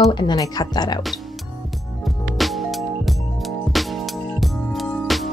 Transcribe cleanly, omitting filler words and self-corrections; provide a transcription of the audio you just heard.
And then I cut that out.